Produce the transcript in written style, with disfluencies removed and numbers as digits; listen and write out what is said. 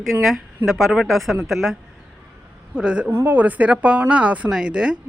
இருக்குங்க இந்த பர்வட்டாசனத்தில். ரொம்ப ஒரு சிறப்பான ஆசனம் இது.